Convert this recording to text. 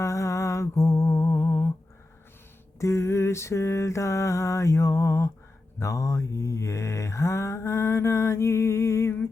다하고 뜻을 다하여 너희의 하나님.